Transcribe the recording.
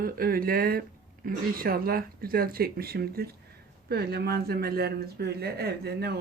Öyle inşallah güzel çekmişimdir. Böyle malzemelerimiz böyle evde ne.